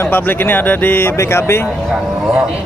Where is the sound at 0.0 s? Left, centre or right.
Left.